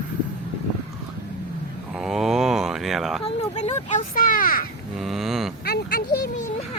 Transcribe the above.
โอ้เนี่ยเหรอ ของหนูเป็นรูปเอลซ่า อืม อันที่มีนห